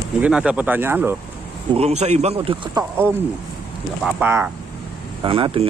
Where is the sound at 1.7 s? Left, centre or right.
Right.